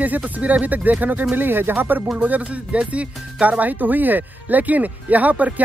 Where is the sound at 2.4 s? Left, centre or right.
Right.